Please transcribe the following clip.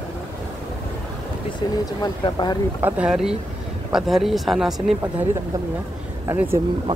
Di sini cuma berapa hari? 4 hari, 4 hari sana sini 4 hari teman-teman ya. Ada jam.